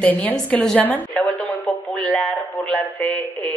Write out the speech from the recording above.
Centennials que los llaman. Se ha vuelto muy popular burlarse.